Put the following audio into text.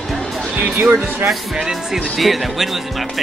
Dude, you were distracting me. I didn't see the deer. That wind was in my face.